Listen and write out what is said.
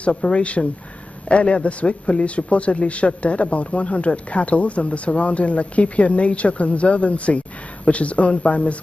Operation. Earlier this week, police reportedly shot dead about 100 cattle in the surrounding Laikipia Nature Conservancy, which is owned by Ms.